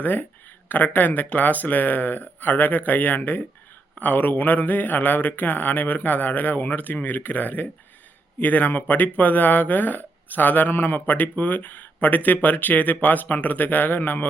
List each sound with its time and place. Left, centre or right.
0.0 s speech: left